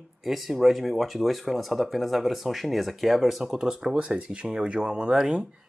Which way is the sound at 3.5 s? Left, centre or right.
Centre.